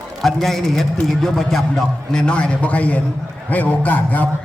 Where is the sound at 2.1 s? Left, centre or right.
Centre.